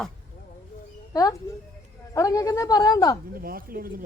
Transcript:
അവിടെ നിങ്ങൾക്ക് എന്തേ പറയണ്ട?